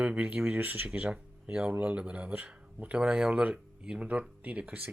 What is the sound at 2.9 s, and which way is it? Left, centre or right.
Speech, centre.